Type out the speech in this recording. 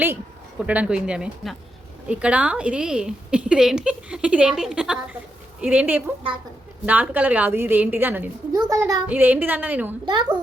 కొట్టడానికి పోయింది ఆమె. ఇక్కడ ఇదేంటి ఇదేంటి ఇదేంటి చెప్పు? డార్క్ కలర్ కాదు, ఇదేంటిది అన్న నేను. Blue colour. ఇదేంటిది అన్న నేను. డార్క్.